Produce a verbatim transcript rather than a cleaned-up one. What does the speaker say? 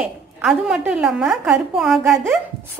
அது மட்டும் இல்லாமல் கருப்பும் ஆகாது.